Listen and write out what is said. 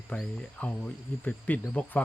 ไปเอา อีไปปิดบอกฟัก